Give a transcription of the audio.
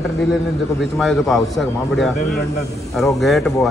Dealer ने जो बीच में आयो, जो हाउस है, वहाँ बढ़िया। लंदन। और वो गेट वो।